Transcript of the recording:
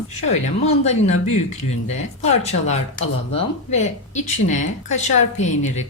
Şöyle mandalina büyüklüğünde parçalar alalım ve içine kaşar peyniri.